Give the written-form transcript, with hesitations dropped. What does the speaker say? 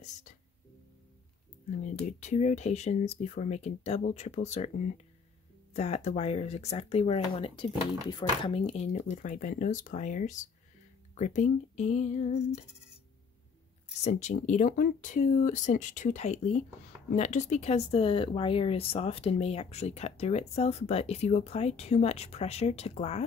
I'm going to do two rotations before making double, triple certain that the wire is exactly where I want it to be before coming in with my bent nose pliers, gripping and cinching. You don't want to cinch too tightly, not just because the wire is soft and may actually cut through itself, but if you apply too much pressure to glass,